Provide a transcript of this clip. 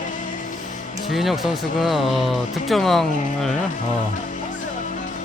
지인혁 선수가 득점왕을.